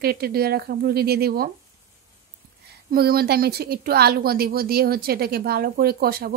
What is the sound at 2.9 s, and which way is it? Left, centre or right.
A woman's voice, right.